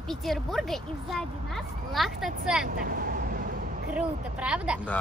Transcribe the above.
Петербурга, и сзади нас Лахта-центр. Круто, правда? Да.